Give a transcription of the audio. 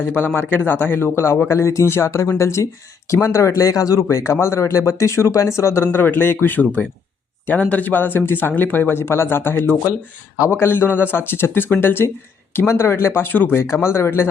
भाजीपाला मार्केट जात आहे लोकल. आवक आलेली 318 क्विंटलची. किमान दर भेटले 1000 रुपये, कमाल दर भेटले 3200 रुपये आणि सर्वात दर भेटले 2100 रुपये. त्यानंतरची बाजार समिती सांगली फळे भाजीपाला जात आहे लोकल. आवक आलेली 2736 क्विंटलची. किमान दर भेटले 500 रुपये, कमाल दर भेटले.